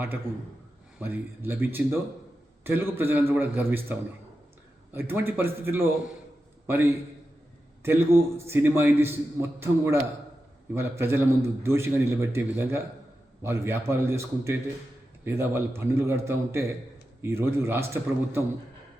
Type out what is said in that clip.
పాటకు మరి లభించిందో తెలుగు ప్రజలందరూ కూడా గర్విస్తూ ఉన్నారు. అటువంటి పరిస్థితుల్లో మరి తెలుగు సినిమా ఇండస్ట్రీ మొత్తం కూడా ఇవాళ ప్రజల ముందు దోషిగా నిలబెట్టే విధంగా వాళ్ళు వ్యాపారాలు చేసుకుంటే లేదా వాళ్ళు పన్నులు కడుతూ ఉంటే ఈరోజు రాష్ట్ర ప్రభుత్వం.